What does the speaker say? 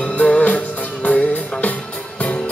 Next to me.